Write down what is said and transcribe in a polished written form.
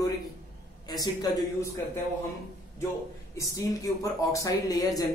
Acid का जो use करते हैं वो हम जो स्टील के ऊपर ऑक्साइड लेयर।